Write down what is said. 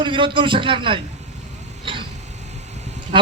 विरोध करू शकणार नाही.